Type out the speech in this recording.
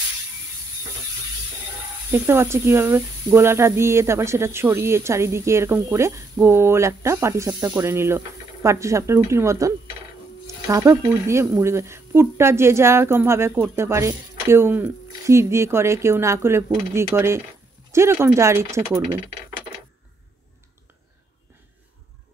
দেখতে পাচ্ছ কীভাবে গোলাটা দিয়ে তারপর সেটা ছড়িয়ে চারিদিকে এরকম করে গোল একটা পাটিসাপটা করে নিল, পাটিসাপটা রুটির মতন। তারপর পুর দিয়ে মুড়ে দেবে। পুরটা যে যেরকমভাবে করতে পারে, কেউ ক্ষীর দিয়ে করে, কেউ না করলে পুর দিয়ে করে, যেরকম যার ইচ্ছা করবে।